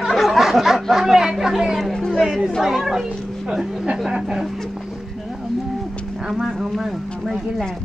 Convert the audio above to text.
Too late, too late, too late, too late. เอามั่ง เอามั่ง ไม่กินแล้ว.